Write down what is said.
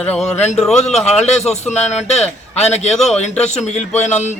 2 రోజులు హాలిడేస్ వస్తున్నాయనంటే ఆయనకి ఏదో ఇంట్రెస్ట్ మిగిలిపోయిన.